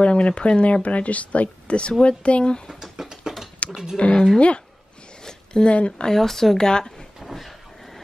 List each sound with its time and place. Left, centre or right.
0.0 s speech: left
0.8 s speech: left
2.7 s a sound: centre
3.9 s speech: left
5.2 s a sound: centre
5.8 s speech: left
6.0 s speech: centre
6.7 s speech: centre
7.2 s vehicle: centre